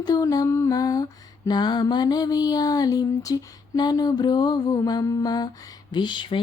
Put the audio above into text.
తునమ్మ నా మనవి ఆలించి నను బ్రోవుమమ్మ. విశ్వ.